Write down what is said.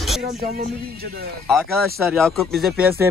Canlandı deyince de. Arkadaşlar Yakup bize piyasaya